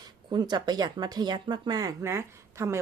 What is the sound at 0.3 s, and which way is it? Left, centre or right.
Speech, right.